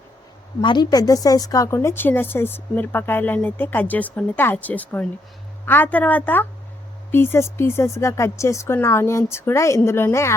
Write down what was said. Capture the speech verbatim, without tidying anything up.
మరీ పెద్ద సైజ్ కాకుండా చిన్న సైజ్ మిరపకాయలను అయితే కట్ చేసుకొని అయితే యాడ్ చేసుకోండి. ఆ తర్వాత పీసెస్ పీసెస్గా కట్ చేసుకున్న ఆనియన్స్ కూడా ఇందులోనే.